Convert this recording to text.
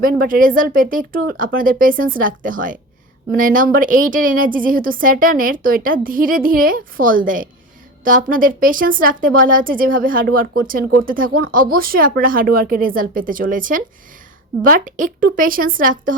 But result পেতে একটু আপনাদের পেশেন্স রাখতে হয়। মানে নাম্বার 8-এর এনার্জি যেহেতু স্যাটার্নের, তো এটা ধীরে ধীরে ফল দেয়। তো আপনাদের পেশেন্স রাখতে বলা হচ্ছে, যেভাবে হার্ডওয়ার্ক করছেন করতে থাকুন, অবশ্যই আপনারা হার্ডওয়ার্কের রেজাল্ট পেতে চলেছেন, বাট একটু পেশেন্স রাখতে।